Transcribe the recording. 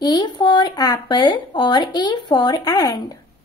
A for apple or A for ant.